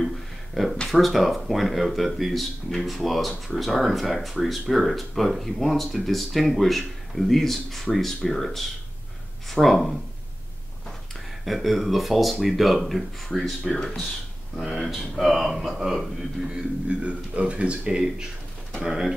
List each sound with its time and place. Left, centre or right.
0.8 s speech: centre
11.4 s speech: centre
14.6 s speech: centre
16.4 s speech: right
18.8 s speech: centre